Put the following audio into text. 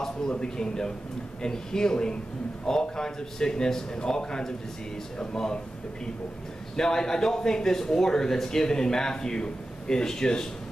Gospel of the kingdom and healing all kinds of sickness and all kinds of disease among the people. Now, I don't think this order that's given in Matthew is just